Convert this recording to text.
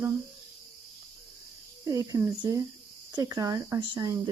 Ve ipimizi tekrar aşağı indirelim.